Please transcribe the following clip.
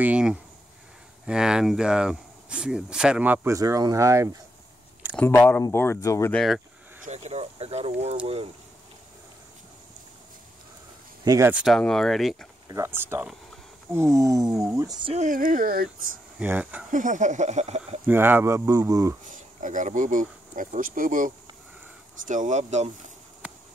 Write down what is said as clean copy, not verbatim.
Queen and set them up with their own hive. Bottom boards over there. Check it out. I got a war wound. He got stung already. I got stung. Ooh, it hurts. Yeah. You have a boo-boo. I got a boo-boo. My first boo-boo. Still love them.